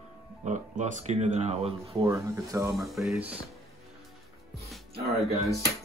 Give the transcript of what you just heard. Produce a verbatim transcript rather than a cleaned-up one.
A lot, lot skinnier than I was before. I could tell on my face. All right, guys.